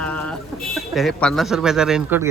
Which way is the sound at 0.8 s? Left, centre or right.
Centre.